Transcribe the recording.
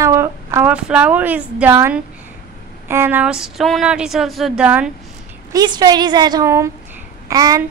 Our flower is done and our stone art is also done. Please try this at home and